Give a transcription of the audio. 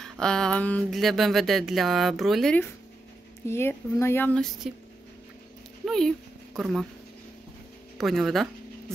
Для БМВД, для бройлерів є в наявності. Ну і корма. Поняли, да?